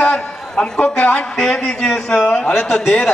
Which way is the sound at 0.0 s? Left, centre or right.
Left.